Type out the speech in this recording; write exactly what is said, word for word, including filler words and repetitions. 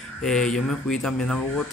Eh, yo me fui también a Bogotá.